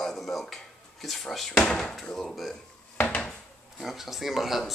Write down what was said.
The milk. It gets frustrating after a little bit. You know, 'cause I was thinking about having